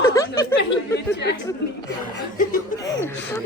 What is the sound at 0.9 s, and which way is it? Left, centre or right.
Speech, left.